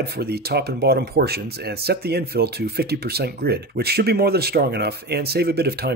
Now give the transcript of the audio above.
For the top and bottom portions and set the infill to 50% grid, which should be more than strong enough and save a bit of time.